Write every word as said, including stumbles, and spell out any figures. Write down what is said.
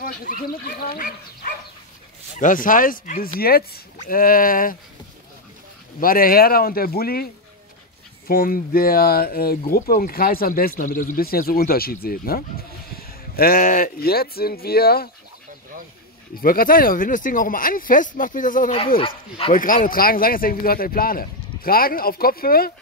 Das heißt, bis jetzt äh, war der Herder und der Bulli von der äh, Gruppe und Kreis am besten, damit ihr so ein bisschen jetzt so Unterschied seht. Ne? Äh, jetzt sind wir. Ich wollte gerade sagen, aber wenn du das Ding auch immer anfasst, macht mich das auch nervös. Ich wollte gerade tragen sagen, jetzt denke ich, wieso hat er Plane? Tragen auf Kopfhöhe.